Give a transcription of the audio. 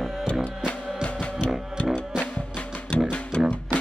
(no speech)